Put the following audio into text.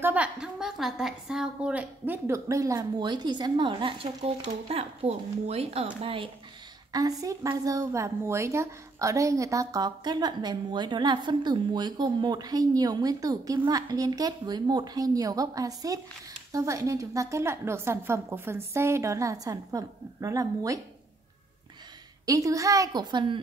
Các bạn thắc mắc là tại sao cô lại biết được đây là muối thì sẽ mở lại cho cô cấu tạo của muối ở bài axit, bazơ và muối nhé. Ở đây người ta có kết luận về muối, đó là phân tử muối gồm một hay nhiều nguyên tử kim loại liên kết với một hay nhiều gốc axit. Do vậy nên chúng ta kết luận được sản phẩm của phần C đó là sản phẩm, đó là muối. Ý thứ hai của phần